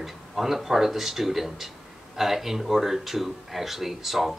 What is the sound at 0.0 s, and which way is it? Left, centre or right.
Speech, centre.